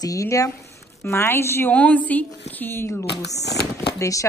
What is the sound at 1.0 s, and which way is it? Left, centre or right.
Speech, left.